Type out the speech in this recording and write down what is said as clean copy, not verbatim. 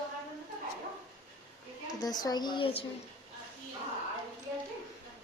તો 10 વાગી ગયા છે.